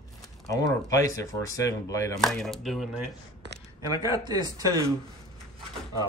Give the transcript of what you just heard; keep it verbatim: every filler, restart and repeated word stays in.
I want to replace it for a seven blade. I may end up doing that. And I got this too. Uh,